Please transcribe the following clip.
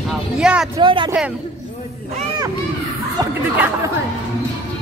Yeah, throw it at him. Ah! Fuck the camera.